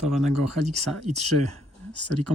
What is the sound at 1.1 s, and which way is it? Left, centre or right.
Speech, right.